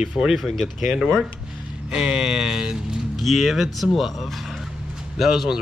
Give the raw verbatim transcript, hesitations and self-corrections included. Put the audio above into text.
forty if we can get the can to work and give it some love. Those ones